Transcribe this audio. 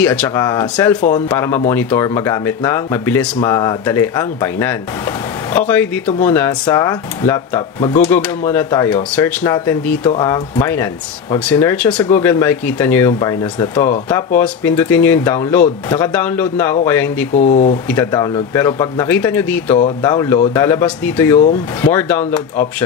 At saka cellphone para ma-monitor, magamit ng mabilis, madali ang Binance. Okay, dito muna sa laptop. Mag-Google muna tayo. Search natin dito ang Binance. Pag sinearch nyo sa Google, makikita nyo yung Binance na to. Tapos, pindutin nyo yung download. Naka-download na ako kaya hindi ko ida-download. Pero pag nakita nyo dito, download, lalabas dito yung more download option.